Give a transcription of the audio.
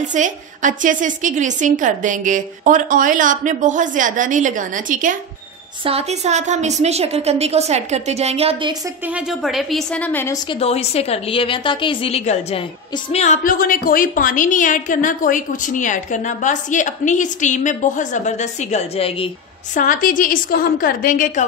से अच्छे से इसकी ग्रीसिंग कर देंगे और ऑयल आपने बहुत ज्यादा नहीं लगाना, ठीक है। साथ ही साथ हम इसमें शकरकंदी को सेट करते जाएंगे। आप देख सकते हैं जो बड़े पीस है ना, मैंने उसके दो हिस्से कर लिए हुए हैं ताकि इजीली गल जाएं। इसमें आप लोगों ने कोई पानी नहीं ऐड करना, कोई कुछ नहीं ऐड करना, बस ये अपनी ही स्टीम में बहुत जबरदस्त सी गल जाएगी। साथ ही जी इसको हम कर देंगे।